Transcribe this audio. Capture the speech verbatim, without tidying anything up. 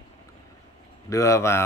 Đưa vào.